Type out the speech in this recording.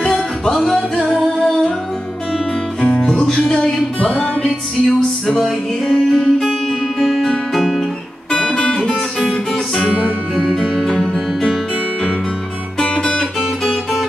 Как по годам блуждаем памятью своей, памятью своей.